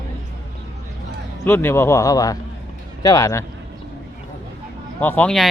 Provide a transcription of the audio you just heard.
รุ่นนี้บ่พ่อเขาว่าเจ้าบาทนะ หัวของใหญ่